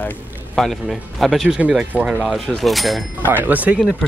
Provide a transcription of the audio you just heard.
Find it for me. I bet you it's gonna be like $400 for this little pair. All right, let's take into